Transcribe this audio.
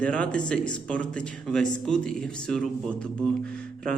Видиратися і спортить весь кут і всю роботу. Бо